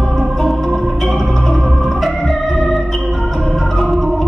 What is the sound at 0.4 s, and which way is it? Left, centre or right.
Organ, centre.